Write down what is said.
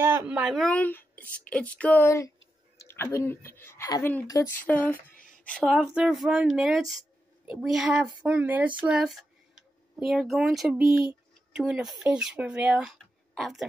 Yeah, my room, it's good. I've been having good stuff. So after 5 minutes, we have 4 minutes left. We are going to be doing a face reveal after.